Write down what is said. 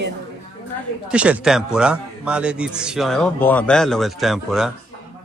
Ti c'è il tempura? Maledizione, oh buono, bello quel tempura.